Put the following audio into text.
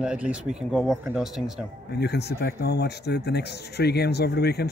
At least we can go work on those things now. And you can sit back now and watch the next three games over the weekend.